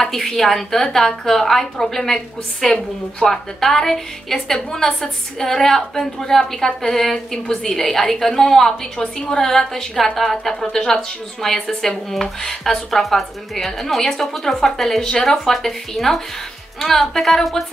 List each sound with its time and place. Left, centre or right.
0.0 s a woman's voice: centre
9.0 s a woman's voice: left
9.4 s a woman's voice: centre